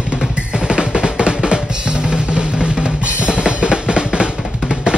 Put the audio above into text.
(no speech)